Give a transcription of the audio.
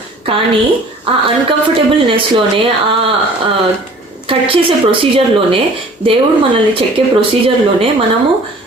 కానీ ఆ అన్కంఫర్టబుల్నెస్లోనే, ఆ కట్ చేసే ప్రొసీజర్లోనే, దేవుడు మనల్ని చెక్కే ప్రొసీజర్లోనే మనము.